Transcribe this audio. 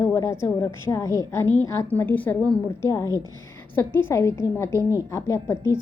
वडाचं वृक्ष आहे आणि आतमध्ये सर्व मूर्त्या आहेत. सती सावित्री मातेने आपल्या पतीचं.